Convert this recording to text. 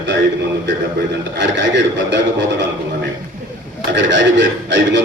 5 మంది ఉంటే 75 అంట. ఆడికి ఆగాడు, 10 దాకా పోతాడు అనుకున్నా నేను. అక్కడికి ఆగిపోయాడు. 5 మంది.